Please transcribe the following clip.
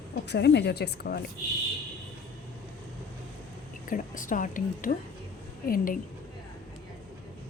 ఒకసారి మెజర్ చేసుకోవాలి. ఇక్కడ starting to ending.